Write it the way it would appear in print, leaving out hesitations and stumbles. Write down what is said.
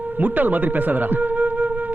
முட்டாள் மாதிரி பேசாதடா.